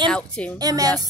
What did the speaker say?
Out too. MS.